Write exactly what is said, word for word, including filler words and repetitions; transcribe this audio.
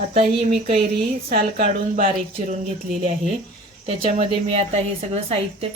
आता ही मी कैरी साल काढून बारीक चिरून घेतलेली आहे. त्याच्यामध्ये मी आता हे सगळं साहित्य.